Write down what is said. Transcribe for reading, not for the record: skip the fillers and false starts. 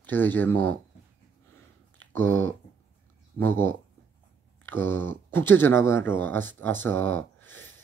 제가 이제 국제전화번호로 와서.